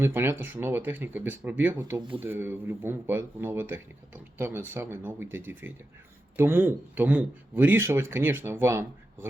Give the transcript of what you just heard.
Ну і понятно, що нова техніка без пробігу, то буде в будь-якому випадку нова техніка. Там самий новий дядя Федя. Тому вирішувати, звісно, вам.